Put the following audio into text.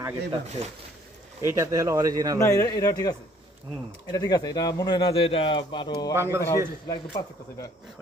আগেরটা এইটাতে হলো অরিজিনাল। না, এটা ঠিক আছে। এটা ঠিক আছে, এটা মনে হয় না যে এটা আরো বাংলাদেশে একদম পারফেক্ট আছে এটা।